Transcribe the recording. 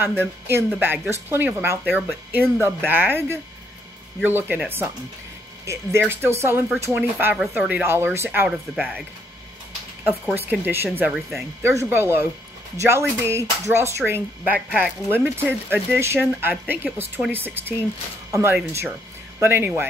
Them in the bag. There's plenty of them out there, but in the bag, you're looking at something. They're still selling for $25 or $30 out of the bag. Of course, conditions, everything. There's your Bolo. Jollibee drawstring backpack limited edition. I think it was 2016. I'm not even sure. But anyway.